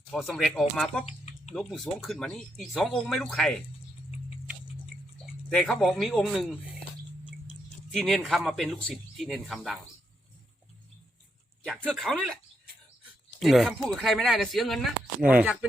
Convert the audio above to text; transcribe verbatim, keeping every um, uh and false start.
พอสำเร็จออกมาปั๊บหลวงปู่สวงขึ้นมานี่อีกสององค์ไม่รู้ใคร แต่เขาบอกมีองค์หนึ่ง ที่เน้นคำมาเป็นลูกศิษย์ที่เน้นคำดัง จากเทือกเขานี่แหละ เน้นคำพูดกับใครไม่ได้นะเสียเงินนะ เออ จากเป็น